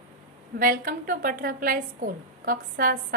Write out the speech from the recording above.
Welcome to Butterfly School. કક્ષા.